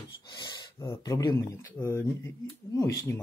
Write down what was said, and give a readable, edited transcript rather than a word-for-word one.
Проблемы нет. Ну и снимаю.